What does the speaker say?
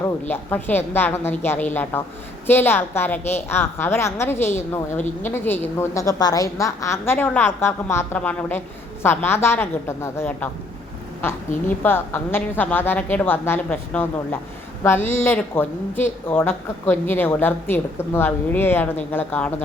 ഇല്ല. പക്ഷേ എന്താണെന്ന് എനിക്കറിയില്ല കേട്ടോ. ചില ആൾക്കാരൊക്കെ അവരങ്ങനെ ചെയ്യുന്നു, ഇവരിങ്ങനെ ചെയ്യുന്നു എന്നൊക്കെ പറയുന്ന അങ്ങനെയുള്ള ആൾക്കാർക്ക് മാത്രമാണ് ഇവിടെ സമാധാനം കിട്ടുന്നത് കേട്ടോ. ഇനിയിപ്പോൾ അങ്ങനെ ഒരു സമാധാനക്കേട് വന്നാലും പ്രശ്നമൊന്നുമില്ല. നല്ലൊരു കൊഞ്ച്, ഉണക്ക കൊഞ്ചിനെ ഉലർത്തിയെടുക്കുന്ന ആ വീഡിയോയാണ് നിങ്ങൾ കാണുന്നത്.